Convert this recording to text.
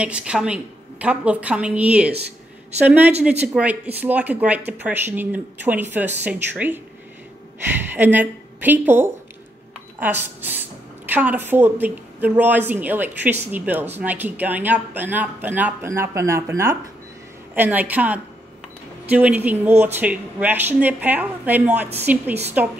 Next couple of coming years. So imagine it's like a Great Depression in the 21st century, and that people can't afford the rising electricity bills, and they keep going up and up and up and up and up and up, and they can't do anything more to ration their power. They might simply stop.